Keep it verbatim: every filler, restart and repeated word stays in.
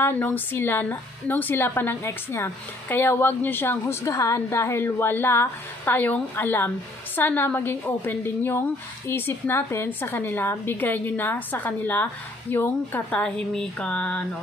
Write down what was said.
Nung sila, nung sila pa ng ex niya. Kaya wag niyo siyang husgahan dahil wala tayong alam. Sana maging open din yung isip natin sa kanila. Bigay niyo na sa kanila yung katahimikan.